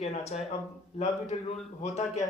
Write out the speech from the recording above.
कहना चाहे। अब लॉपिटल रूल होता क्या है?